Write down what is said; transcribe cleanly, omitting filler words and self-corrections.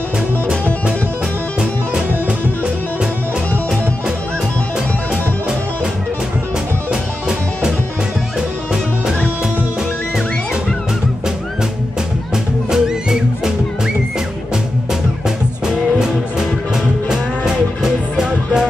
Stranger, like it's your